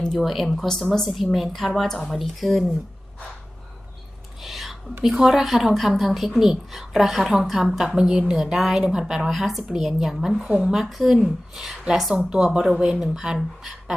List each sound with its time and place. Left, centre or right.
0.0 s speech: centre
4.4 s whispering: centre
5.0 s speech: centre
12.1 s speech: centre